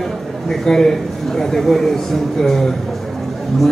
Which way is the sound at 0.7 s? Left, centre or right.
Centre.